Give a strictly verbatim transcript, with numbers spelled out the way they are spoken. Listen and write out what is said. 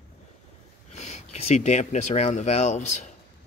You can see dampness around the valves.